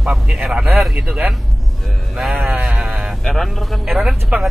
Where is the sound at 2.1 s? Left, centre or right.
Centre.